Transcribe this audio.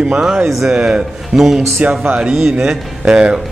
Mais, não se avarie, né?